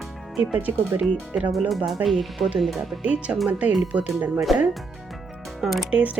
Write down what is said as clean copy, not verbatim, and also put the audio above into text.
ఈ పచ్చి కొబ్బరి రవ్వలో బాగా ఏగిపోతుంది కాబట్టి చెమ్మంతా వెళ్ళిపోతుంది అనమాట. టేస్ట్.